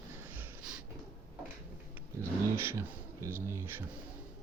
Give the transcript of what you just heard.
Пізніше, пізніше.